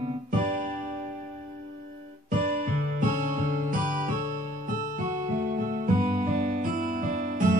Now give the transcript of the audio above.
(no speech)